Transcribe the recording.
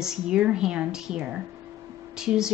Year hand here,